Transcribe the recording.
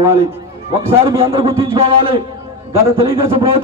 ఒకసారి మీ అందరూ గుర్తించుకోవాలి, గత తెలుగుదేశం ప్రభుత్వం.